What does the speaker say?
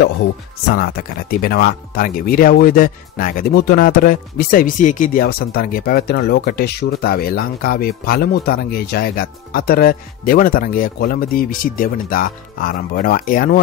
ඔහු සනාථ කර තිබෙනවා. තරගයේ වීරයා වූයේද නායක දිමුත් වන අතර 2021 දී අවසන් තරගය පැවැත්වෙන ලෝක ටෙස්ට් ශූරතාවයේ ලංකාවේ පළමු තරගය ජයගත් අතර දෙවන තරගය කොළඹදී 22 වනදා ආරම්භ වෙනවා. ඒ අනුව.